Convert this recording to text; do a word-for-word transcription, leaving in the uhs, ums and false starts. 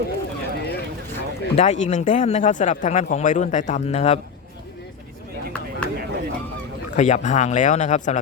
ได้อีกหนึ่งแต้มนะครับสำหรับทางด้านของวัยรุ่นไต่ต่ำนะครับ ขยับห่างแล้วนะครับสำหรับ